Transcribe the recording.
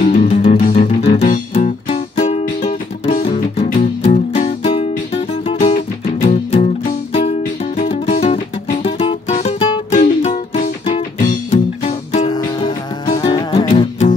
Sometimes.